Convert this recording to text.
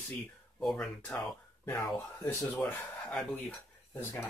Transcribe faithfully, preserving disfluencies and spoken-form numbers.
See over in the towel. Now, this is what I believe is gonna